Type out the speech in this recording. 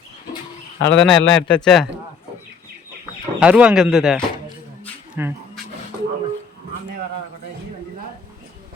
அவ்வளோதானே, எல்லாம் எடுத்தாச்சா? அருவா அங்கே இருந்ததா? ம்.